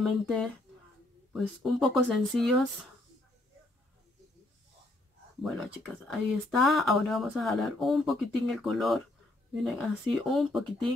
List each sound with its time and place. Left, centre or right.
0.0 s speech: centre
5.4 s speech: centre